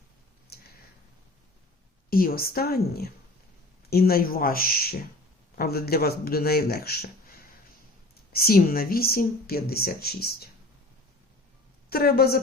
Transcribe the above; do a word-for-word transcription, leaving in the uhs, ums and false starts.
І останнє, і найважче, але для вас буде найлегше. сім на вісім – п'ятдесят шість. Треба.